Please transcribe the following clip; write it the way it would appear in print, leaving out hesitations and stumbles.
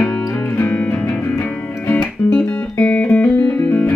(no speech)